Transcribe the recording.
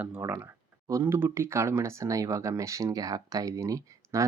ನೋಡೋಣ. ಒಂದು ಬುಟ್ಟಿ ಕಾಳುಮೆಣಸನ್ನು ಇವಾಗ ಮೆಷಿನ್ಗೆ ಹಾಕ್ತಾ ಇದ್ದೀನಿ. ನಾನು.